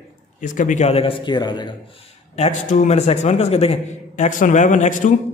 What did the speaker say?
इसका भी क्या आ जाएगा? स्क्वायर आ जाएगा। X2 minus x1 का स्क्वायर, देखें x1 y1 x2।